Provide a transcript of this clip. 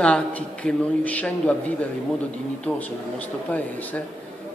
Che non riuscendo a vivere in modo dignitoso nel nostro paese.